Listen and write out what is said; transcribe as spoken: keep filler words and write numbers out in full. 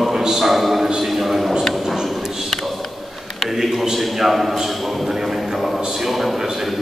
Il sangue del Signore nostro Gesù Cristo. Egli, consegnandosi volontariamente alla passione, prese il